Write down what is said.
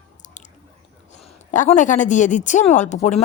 এখন এখানে দিয়ে দিচ্ছি আমি অল্প পরিমাণ।